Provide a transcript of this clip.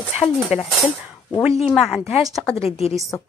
تحلي بالعسل، واللي ما عندهاش تقدري ديري السكر.